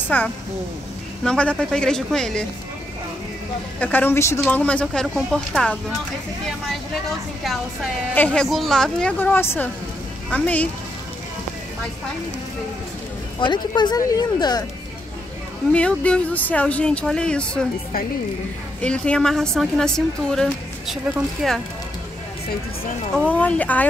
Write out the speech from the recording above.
Não vai dar pra ir pra igreja com ele. Eu quero um vestido longo, mas eu quero confortável. Não, esse aqui é mais legalzinho, que a alça é... É regulável e é grossa. Amei. Mas tá lindo. Olha que coisa linda. Meu Deus do céu, gente, olha isso. Esse tá lindo. Ele tem amarração aqui na cintura. Deixa eu ver quanto que é. 119. Olha, ai,